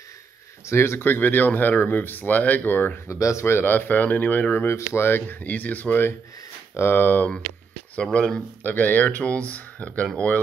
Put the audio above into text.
So here's a quick video on how to remove slag, or the best way that I've found anyway to remove slag, easiest way. So I've got air tools, I've got an oiler.